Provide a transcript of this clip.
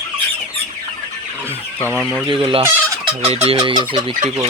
তো আমার মুরগিগুলা রেডি হয়ে গেছে, বিক্রি করব।